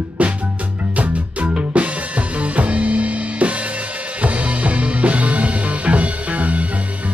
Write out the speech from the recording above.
(no speech)